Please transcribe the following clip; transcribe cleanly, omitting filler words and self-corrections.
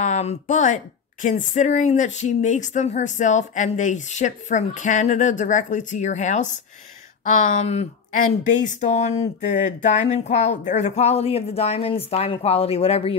But considering that she makes them herself and they ship from Canada directly to your house, and based on the diamond quality or the quality of the diamonds, diamond quality, whatever you